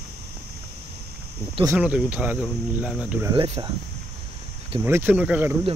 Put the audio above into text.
Entonces no te gusta la naturaleza. Si te molesta una cagarrulla,